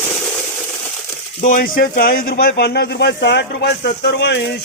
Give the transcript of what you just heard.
240 रुपये, 50 रुपये, 60 रुपये, 70 रुपये.